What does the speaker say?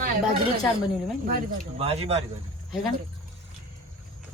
भाजी लई छान बनवली माहिती? भाजी भारी झाली. आहे का?